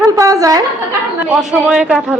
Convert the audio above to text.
পাওয়া যায় অসময়ে কাঁঠাল।